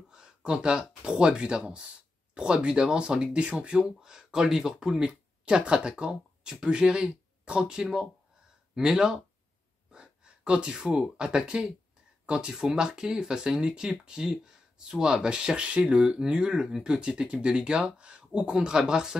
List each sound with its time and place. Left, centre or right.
0.1 s speech: centre